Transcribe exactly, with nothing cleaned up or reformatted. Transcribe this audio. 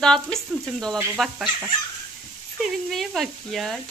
Dağıtmışsın tüm dolabı. Bak bak bak. Sevinmeye bak ya.